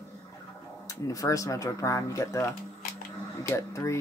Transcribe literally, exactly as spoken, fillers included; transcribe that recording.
In the first Metroid Prime, you get the you get three.